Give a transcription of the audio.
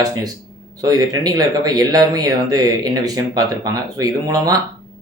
News. So இது ட்ரெண்டிங்கில் இருக்கப்ப எல்லாருமே இதை வந்து என்ன விஷயம்னு பார்த்துருப்பாங்க. ஸோ இது மூலமாக